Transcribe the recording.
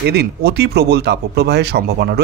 এদিন অতি প্রবল তাপপ্রবাহের সম্ভাবনা।